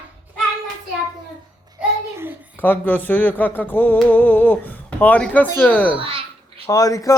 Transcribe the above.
Ben nasıl yapıyorum? Öyle mi? Kalk gösteriyor, kalk kalk. Oo, harikasın. Harika.